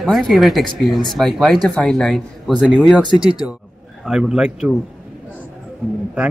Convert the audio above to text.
My favorite experience by quite a fine line was the New York City tour. I would like to thank.